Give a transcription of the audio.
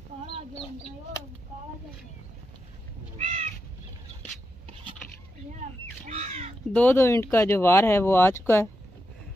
2-2 ईंट का जो वार है वो आ चुका है।